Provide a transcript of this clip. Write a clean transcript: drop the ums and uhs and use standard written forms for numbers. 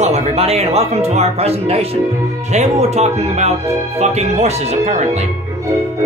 Hello everybody and welcome to our presentation. Today we were talking about fucking horses, apparently.